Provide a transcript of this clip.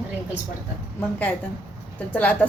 Wrinkles पडतात. मग काय तर. तर चला आता.